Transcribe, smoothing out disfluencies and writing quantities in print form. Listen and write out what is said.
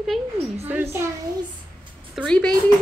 Babies. Hi, guys. Three babies.